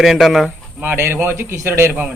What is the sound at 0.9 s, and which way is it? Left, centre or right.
A man's voice, right.